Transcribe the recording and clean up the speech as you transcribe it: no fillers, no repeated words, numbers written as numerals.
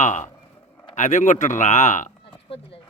అదేం కొట్టడురా. చచ్చిపోద్దిలే.